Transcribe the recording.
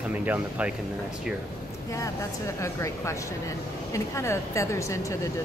Coming down the pike in the next year? Yeah, that's a great question, and it kind of feathers into the